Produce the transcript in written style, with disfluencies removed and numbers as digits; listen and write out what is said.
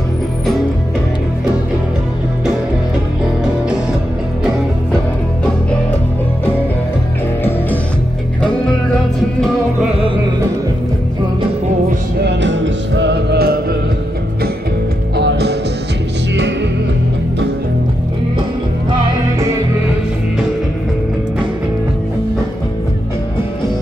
강물 같은 노래를 듣고 사는 사람은 알게 되지, 알게 되지.